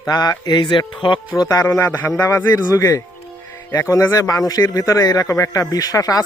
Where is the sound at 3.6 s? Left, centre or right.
Left.